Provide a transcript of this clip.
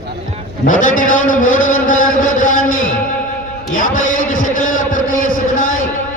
మొదటి రౌండ్ 300 అడుగుల దూరాన్ని 55 సెకండ్లలో పూర్తి చేసుకున్నాయి.